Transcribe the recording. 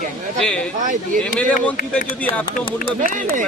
যে এমএলএ মন্ত্রীদের যদি এত মূল্য বৃদ্ধি।